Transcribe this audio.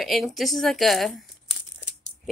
And this is like a